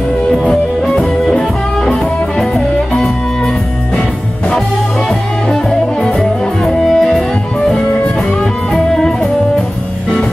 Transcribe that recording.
(no speech)